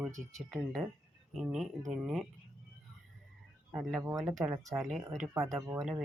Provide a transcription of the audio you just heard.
യോജിച്ചിട്ടുണ്ട്. ഇനി ഇതിന് നല്ലപോലെ തിളച്ചാൽ ഒരു പത പോലെ.